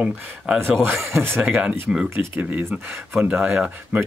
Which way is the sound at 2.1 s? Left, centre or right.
Right.